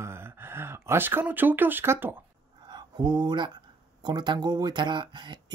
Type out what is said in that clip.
アシカの調教師かと。ほーら、この単語覚えたら、